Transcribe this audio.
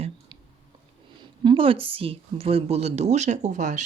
Молодці, ви були дуже уважні.